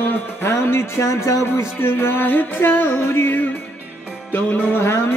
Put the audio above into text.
How many times I wish that I had told you. Don't know how many.